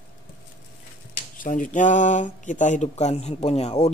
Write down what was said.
Selanjutnya kita hidupkan handphonenya. Oh,